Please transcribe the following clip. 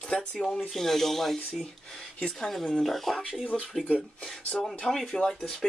That's the only thing I don't like. See, he's kind of in the dark. Well, actually, he looks pretty good. So tell me if you like the space.